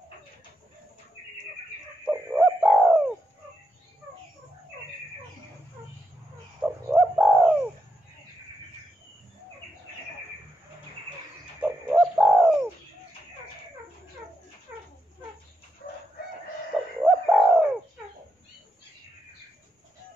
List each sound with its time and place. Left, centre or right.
2.0 s bird: centre
6.6 s bird: centre
11.6 s bird: centre
17.0 s bird: centre